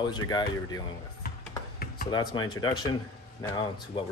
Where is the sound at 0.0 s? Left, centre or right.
Centre.